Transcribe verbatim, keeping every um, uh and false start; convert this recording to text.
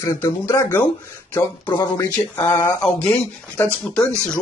Enfrentando um dragão, que é provavelmente a, alguém que está disputando esse jogo.